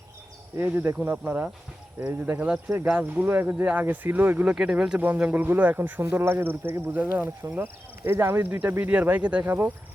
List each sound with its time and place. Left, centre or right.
0.5 s speech: right
4.5 s speech: centre